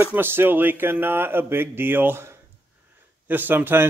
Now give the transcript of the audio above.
With my sill leaking, not a big deal. Just sometimes